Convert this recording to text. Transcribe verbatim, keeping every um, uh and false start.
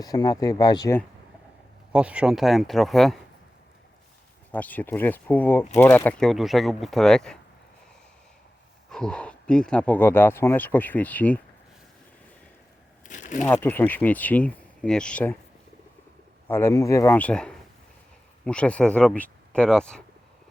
Jestem na tej bazie. Posprzątałem trochę. Patrzcie, tu już jest pół wora takiego dużego butelek. Uff, piękna pogoda, słoneczko świeci. No a tu są śmieci jeszcze. Ale mówię wam, że muszę sobie zrobić teraz.